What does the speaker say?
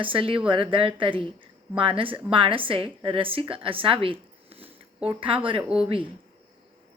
कसली वर्दळ तरी माणसे रसिक असावीत. ओठावर ओवी.